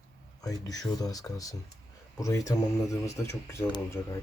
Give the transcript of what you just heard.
Ay, düşüyordu az kalsın. Burayı tamamladığımızda çok güzel olacak.